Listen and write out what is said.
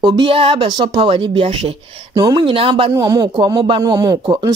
Obiara bɛsɔ power no bi ahwɛ. Na wɔn nyinaa ba no wɔn rekɔ, wɔn ba no wɔn rekɔ.